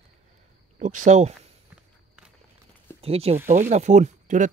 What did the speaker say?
Thuốc sâu thì cái chiều tối chúng ta phun, chúng ta.